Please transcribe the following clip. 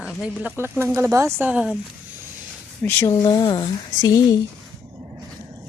May bulaklak ng kalabasa. Mashallah. See?